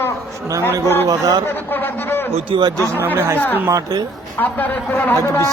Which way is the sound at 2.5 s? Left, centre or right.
Right.